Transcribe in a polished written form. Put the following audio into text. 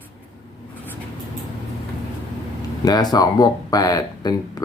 และ2บวก8เป็น